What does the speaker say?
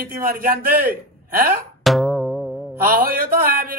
मर जानते हैं। हाँ, ये तो है।